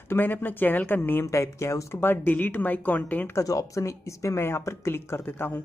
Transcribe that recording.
तो मैंने अपना चैनल का नेम टाइप किया है। उसके बाद delete my content का जो ऑप्शन है इस पर मैं यहाँ पर क्लिक कर देता हूँ।